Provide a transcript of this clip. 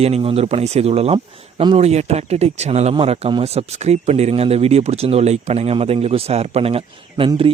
நீங்கள் வந்து விற்பனை செய்து கொள்ளலாம். நம்மளுடைய டிராக்டர்டெக் சேனலை மறக்காமல் சப்ஸ்கிரைப் பண்ணிடுங்க. அந்த வீடியோ பிடிச்சிருந்தோ லைக் பண்ணுங்கள், மற்றவங்களுக்கும் ஷேர் பண்ணுங்கள். நன்றி.